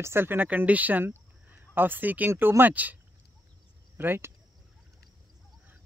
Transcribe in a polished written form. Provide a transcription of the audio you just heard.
Itself in a condition of seeking too much, right?